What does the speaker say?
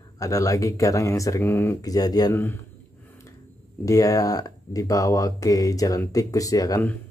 Ada lagi kadang yang sering kejadian dia dibawa ke jalan tikus ya kan.